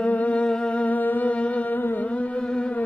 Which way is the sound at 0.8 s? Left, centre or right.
Left.